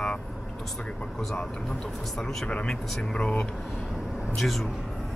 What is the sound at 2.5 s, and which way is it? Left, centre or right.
Speech, left.